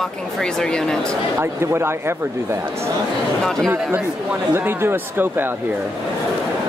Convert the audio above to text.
Walking freezer unit. Would I ever do that? Not Let me do a scope out here.